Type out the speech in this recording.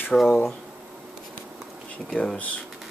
Control. She goes.